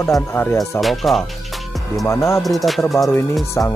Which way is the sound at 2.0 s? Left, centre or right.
Left.